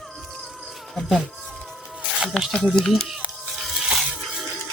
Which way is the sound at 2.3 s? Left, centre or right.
Centre.